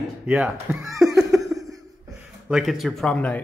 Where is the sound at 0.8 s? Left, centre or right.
Centre.